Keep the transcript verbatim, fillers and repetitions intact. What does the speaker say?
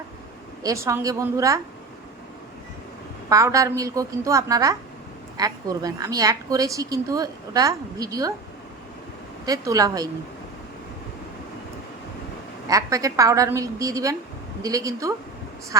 এর সঙ্গে বন্ধুরা পাউডার মিল্কও কিন্তু আপনারা অ্যাড করবেন। আমি অ্যাড করেছি, কিন্তু ওটা ভিডিওতে তোলা হয়নি। এক packet powder milk দিয়ে দিবেন, দিলে কিন্তু।